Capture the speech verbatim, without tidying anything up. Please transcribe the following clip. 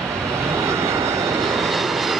(no speech)